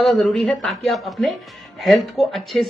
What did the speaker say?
जरूरी है ताकि आप अपने हेल्थ को अच्छे।